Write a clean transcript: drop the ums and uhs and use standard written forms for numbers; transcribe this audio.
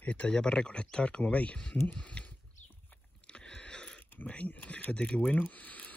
Está ya para recolectar, como veis. Fíjate qué bueno.